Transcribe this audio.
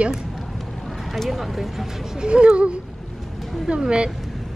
Yours? Are you not doing something? No. I'm so mad.